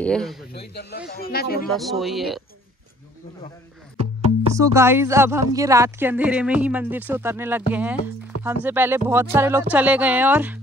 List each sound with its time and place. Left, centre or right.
0.0 s speech: centre
0.5 s speech: left
1.8 s speech: centre
4.6 s speech: centre